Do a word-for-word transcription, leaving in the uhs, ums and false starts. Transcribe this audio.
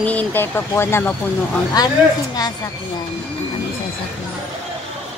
Hinihintay pa po na mapuno ang aming sinasakyan, ang aming sasakyan.